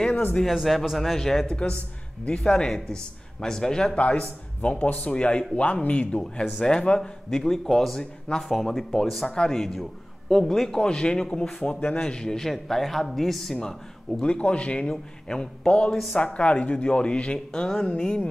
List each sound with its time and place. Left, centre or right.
0.5 s a man's voice: centre
3.9 s speech: left
6.6 s a man's voice: centre
8.5 s speech: centre
9.3 s a man's voice: centre
14.2 s speech: left